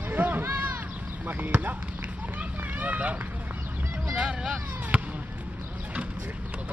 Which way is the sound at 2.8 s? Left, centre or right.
Right.